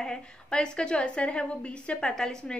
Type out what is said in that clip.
है और इसका जो असर है वो 20 से 45 मिनट।